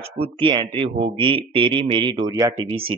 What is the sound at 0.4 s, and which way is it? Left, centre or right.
Speech, centre.